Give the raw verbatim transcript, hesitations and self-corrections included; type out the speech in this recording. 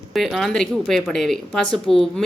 అందరికీ ఉపయోగపడేవి. పసుపు.